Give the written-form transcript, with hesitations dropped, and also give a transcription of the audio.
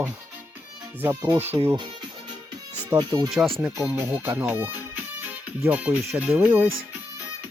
Запрошую стати учасником мого каналу. Дякую, що дивились.